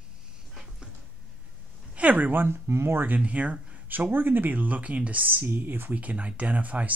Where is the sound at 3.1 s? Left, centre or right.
Right.